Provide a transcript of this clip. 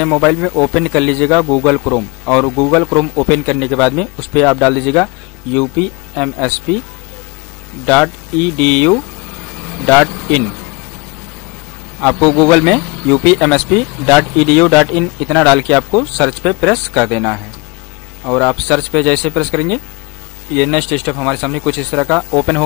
Mobile में open कर लीजिएगा गूगल क्रोम, और Google Chrome open करने के बाद में उस पर आप डाल दीजिएगा upmsp.edu.in। आपको गूगल में upmsp.edu.in इतना डाल के आपको सर्च पे प्रेस कर देना है और आप सर्च पे जैसे प्रेस करेंगे ये नेक्स्ट स्टेप हमारे सामने कुछ इस तरह का ओपन हो।